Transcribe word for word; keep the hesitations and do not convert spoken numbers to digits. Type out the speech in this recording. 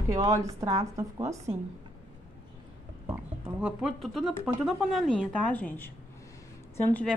Porque óleo, extrato, então ficou assim. Ó, então vou pôr tudo, põe tudo na panelinha, tá, gente? Se não tiver